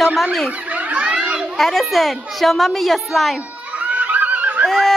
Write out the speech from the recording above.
Show mommy. Edison, show mommy your slime.